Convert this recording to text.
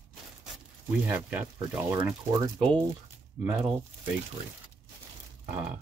We have got for $1.25 Gold Medal Bakery.